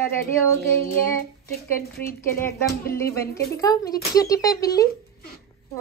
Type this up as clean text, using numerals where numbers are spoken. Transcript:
Ready हो गई है trick and treat के लिए, एकदम बिल्ली बन के। दिखाओ मेरी क्यूटी पाई बिल्ली।